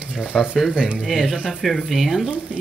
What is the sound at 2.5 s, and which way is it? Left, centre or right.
Speech, right.